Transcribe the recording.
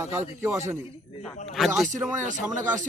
কালকে কেউ আসেনি। আসছিল মানে সামনে আসছিল।